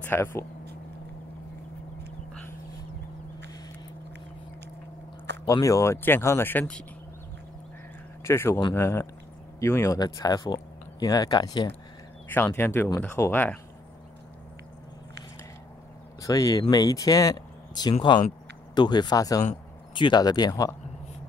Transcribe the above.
财富。我们有健康的身体，这是我们拥有的财富，应该感谢上天对我们的厚爱。所以每一天情况都会发生巨大的变化。